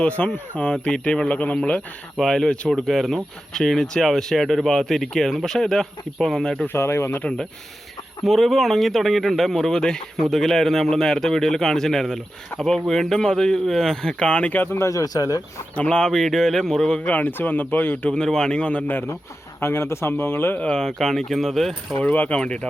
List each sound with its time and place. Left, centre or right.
0.2 s a man's voice: left
2.1 s a man's voice: centre
6.7 s speech: left
8.2 s a man's voice: centre; by 14.5 s left
14.5 s speech: left
14.8 s speech: left
15.7 s a man's voice: left
17.0 s speech: left
18.1 s a man's voice: centre
19.5 s speech: left
20.7 s speech: centre
22.1 s speech: left
22.4 s a man's voice: left